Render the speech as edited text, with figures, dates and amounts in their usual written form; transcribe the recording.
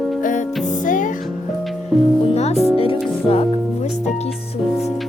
Це у нас рюкзак в ось такій сумці.